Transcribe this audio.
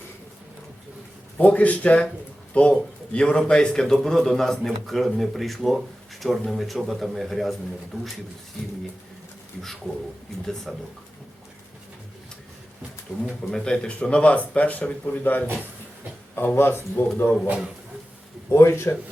Поки ще то європейське добро до нас не прийшло з чорними чоботами грязними в душі, в сім'ї, і в школу, і в дитсадок. Тому пам'ятайте, що на вас перша відповідальність, а вас Бог дав вам Ойче.